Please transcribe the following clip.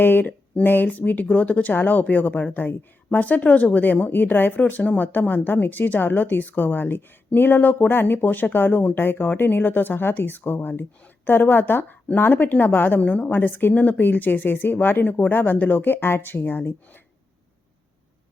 Hair, nails వీటి గ్రోత్కు చాలా ఉపయోగపడతాయి. మరుసటి రోజు ఉదయం ఈ డ్రై ఫ్రూట్స్ను మొత్తం అంతా మిక్సీ జార్లో తీసుకోవాలి. నీళ్ళలో కూడా అన్ని పోషకాలు ఉంటాయి కాబట్టి నీళ్ళతో సహా తీసుకోవాలి. తరువాత నానబెట్టిన బాదంను వాటి స్కిన్ను పీల్ చేసేసి వాటిని కూడా అందులోకి యాడ్ చేయాలి.